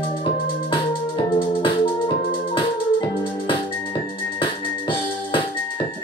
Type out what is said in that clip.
(no speech)